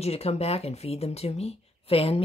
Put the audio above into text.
You to come back and feed them to me, fan me.